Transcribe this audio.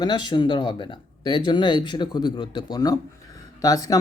না, সুন্দর হবে না। তো এর জন্য এই বিষয়টা খুবই গুরুত্বপূর্ণ। তো আজকে।